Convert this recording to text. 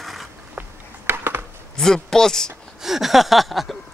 ずっぽし。